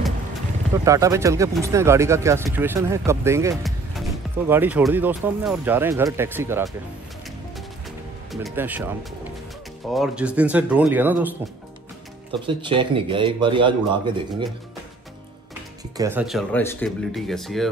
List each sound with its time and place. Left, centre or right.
0.8 s speech: centre
8.3 s speech: centre
9.9 s speech: centre
16.0 s speech: centre